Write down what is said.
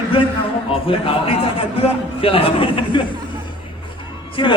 เพื่อนเขา อ๋อเพื่อนเขา ดีใจแทนเพื่อน ชื่ออะไรครับ ชื่ออะไร